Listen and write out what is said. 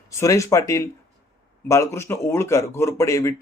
Suresh Patil, Balkrishna Owalkar, Ghorpade.